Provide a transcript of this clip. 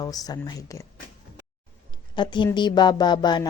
Mahigit. At hindi bababa ng